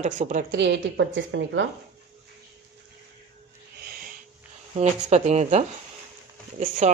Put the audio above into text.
சூப்பராக 380க்கு பர்ச்சேஸ் பண்ணிக்கலாம். நெக்ஸ்ட் பார்த்தீங்கன்னா.